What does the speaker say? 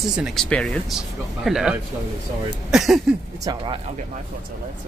This is an experience. Hello. Slowly, sorry. It's alright, I'll get my photo later.